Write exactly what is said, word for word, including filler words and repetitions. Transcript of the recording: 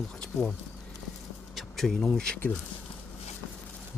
같이 뽑아. 잡초 이놈의 새끼들.